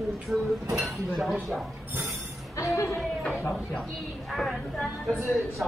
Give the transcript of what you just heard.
只小小，小小，一二三，就是小。